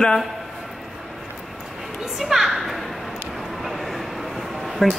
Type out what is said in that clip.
三島。なん